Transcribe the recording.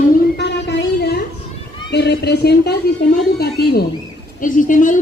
Un paracaídas que representa el sistema educativo. El sistema